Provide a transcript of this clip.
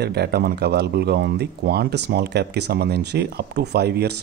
Data మనకు అవైలబుల్గా ఉంది. క్వాంట్ స్మాల్ క్యాప్కి సంబంధించి up to 5 years.